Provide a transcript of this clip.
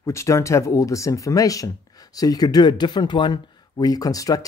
which don't have all this information. So you could do a different one where you construct